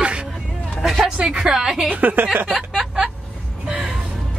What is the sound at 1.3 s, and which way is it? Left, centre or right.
A woman's voice, centre.